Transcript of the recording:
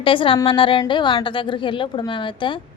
పెట్టేసి రమ్మన్నారండి. వంట దగ్గరికి వెళ్ళి ఇప్పుడు మేమైతే.